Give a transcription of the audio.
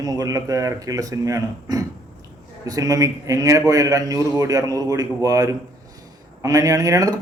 മുകളിലൊക്കെ ഇറക്കിയുള്ള സിനിമയാണ്. ഈ സിനിമ എങ്ങനെ പോയാലും ഒരു 500 കോടി 600 കോടിക്ക് വാരും. അങ്ങനെയാണ് ഇങ്ങനെയാണെന്നൊക്കെ.